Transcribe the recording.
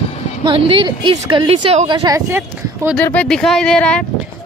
मंदिर इस गली से होगा शायद से, उधर पे दिखाई दे रहा है।